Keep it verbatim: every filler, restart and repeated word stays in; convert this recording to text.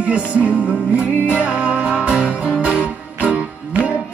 Sigue siendo mía.